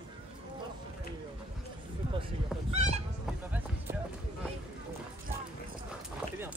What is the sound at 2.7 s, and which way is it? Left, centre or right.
Honk, right.